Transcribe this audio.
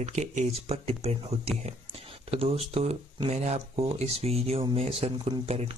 के as per depend होती है। तो दोस्तों, मैंने आपको इस वीडियो में सनकुन पैरेट।